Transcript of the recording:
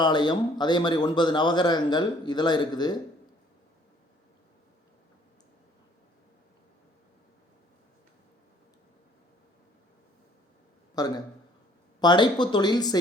ஆலயம், அதே மாதிரி 9 நவகிரகங்கள் இதெல்லாம் இருக்குது. பாருங்க, படைப்பு தொழில்.